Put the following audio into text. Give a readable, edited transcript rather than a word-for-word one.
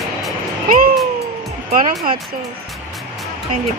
Parang hot sauce. Ay, hindi.